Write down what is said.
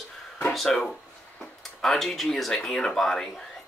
So IgG is an antibody.